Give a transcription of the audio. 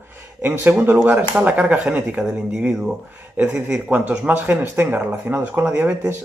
En segundo lugar está la carga genética del individuo, es decir, cuantos más genes tenga relacionados con la diabetes,